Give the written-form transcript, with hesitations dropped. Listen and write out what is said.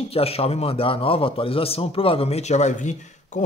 Que a Xiaomi mandar a nova atualização, provavelmente já vai vir com